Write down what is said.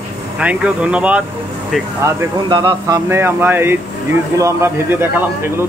Thank you, ধন্যবাদ। ঠিক, আর দেখুন দাদার সামনে আমরা এই জিনিসগুলো আমরা ভেজে দেখালাম, সেগুলো।